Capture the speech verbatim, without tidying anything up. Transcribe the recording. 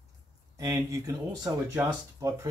And you can also adjust by pressing.